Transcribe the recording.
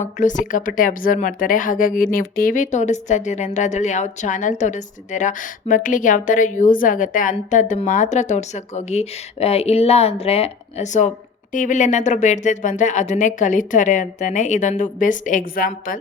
ಮಕ್ಕಳು ಸಿಕ್ಕಾಪಟ್ಟೆ ಅಬ್ಸರ್ವ್ ಮಾಡ್ತಾರೆ. ಹಾಗಾಗಿ ನೀವು ಟಿವಿ ತೋರಿಸ್ತಾ ಇದ್ದೀರ ಅಂದರೆ ಅದರಲ್ಲಿ ಯಾವ ಚಾನಲ್ ತೋರಿಸ್ತಿದ್ದೀರಾ, ಮಕ್ಳಿಗೆ ಯಾವ ಥರ ಯೂಸ್ ಆಗುತ್ತೆ ಅಂಥದ್ದು ಮಾತ್ರ ತೋರ್ಸೋಕ್ಕೋಗಿ. ಇಲ್ಲ ಅಂದರೆ ಸೊ ಟಿವಿಲಿ ಏನಾದರೂ ಬೇಡದಿದ್ದು ಬಂದರೆ ಅದನ್ನೇ ಕಲೀತಾರೆ ಅಂತಲೇ ಇದೊಂದು ಬೆಸ್ಟ್ ಎಕ್ಸಾಂಪಲ್.